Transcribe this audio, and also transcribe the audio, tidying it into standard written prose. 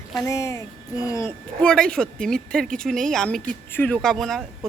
মানে পুরোটাই সত্যি, মিথ্যের কিছু নেই, আমি কিচ্ছু লুকাবো না।